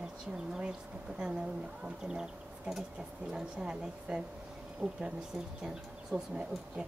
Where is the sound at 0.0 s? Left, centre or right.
Centre.